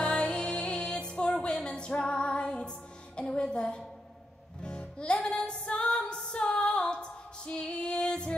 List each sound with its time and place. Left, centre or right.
0.0 s music: centre
3.2 s a sound: centre
4.6 s music: centre